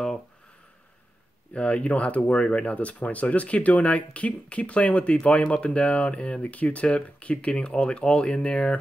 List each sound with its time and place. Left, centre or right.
1.5 s speech: left